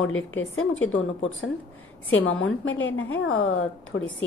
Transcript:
Modulate clay से मुझे दोनों portion same amount में लेना है और थोड़ी सी।